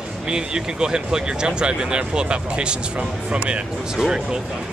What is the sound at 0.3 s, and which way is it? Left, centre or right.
Speech, centre.